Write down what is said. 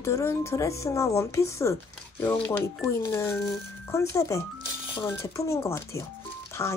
들은 드레스나 원피스 이런 걸 입고 있는 컨셉의 그런 제품인 것 같아요. 다.